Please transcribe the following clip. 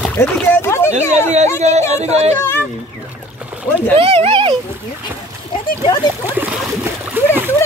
এদিকে এদিকে এদিকে এদিকে এদিকে, ওই এদিকে ওদিকে, দূরে দূরে।